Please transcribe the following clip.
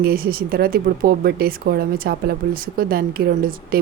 వేసేసిన తర్వాత ఇప్పుడు పోపు పెట్టేసుకోవడమే చేపల పులుసుకు. దానికి 2.